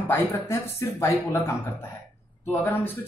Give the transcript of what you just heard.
बाइप रखते हैं तो सिर्फ बाइपोलर काम करता है। तो अगर हम इसको